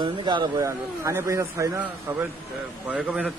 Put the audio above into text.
नै गाह्रो भयो। हाम्रो खाने पैसा छैन, सबै भएको पैसा।